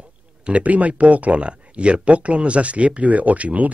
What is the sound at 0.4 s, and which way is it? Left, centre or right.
Speech, right.